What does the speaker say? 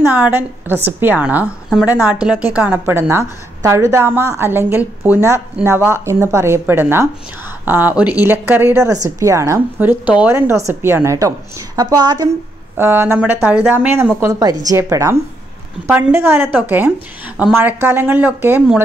നാടൻ റെസിപ്പിയാണ്. നമ്മുടെ നാട്ടിലൊക്കെ കാണപ്പെടുന്ന തഴുതാമ അല്ലെങ്കിൽ പുനർനവ എന്ന് പറയപ്പെടുന്ന ഒരു ഇലക്കറിയുടെ റെസിപ്പിയാണ്, ഒരു തോരൻ റെസിപ്പിയാണ് കേട്ടോ. അപ്പോൾ ആദ്യം നമ്മുടെ തഴുതാമയെ നമുക്കൊന്ന് പരിചയപ്പെടാം. പണ്ട് കാലത്തൊക്കെ മഴക്കാലങ്ങളിലൊക്കെ മുള